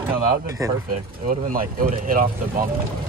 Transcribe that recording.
No, that would have been perfect. It would have been like, it would have hit off the bump.